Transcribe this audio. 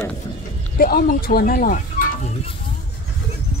Tới ôm mong chuồn nó lọ.